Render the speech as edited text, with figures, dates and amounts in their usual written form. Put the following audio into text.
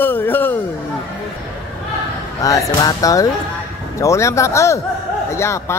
អើយបាទសេវាទៅចូលញ៉ាំតាប់អឺអាយ៉ាប៉ា។